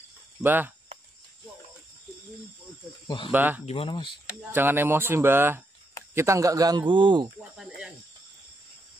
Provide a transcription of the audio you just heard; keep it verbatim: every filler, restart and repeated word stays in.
Mbah. Wah, Mbah. Gimana, Mas? Jangan emosi, Mbah. Kita nggak ganggu.